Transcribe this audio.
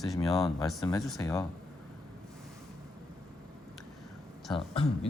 있으시면 말씀해 주세요. 자.